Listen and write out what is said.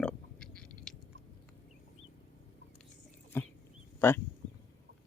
ดอก ไป